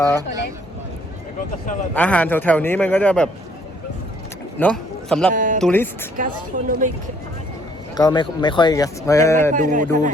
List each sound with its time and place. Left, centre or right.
2.0 s a man's voice: centre
4.5 s a man's voice: centre
5.3 s speech: right
5.5 s a man's voice: centre
6.1 s speech: right
7.9 s speech: centre
9.5 s speech: right